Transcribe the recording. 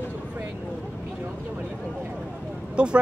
做 friend 喎，變咗因為呢套劇。都 friend。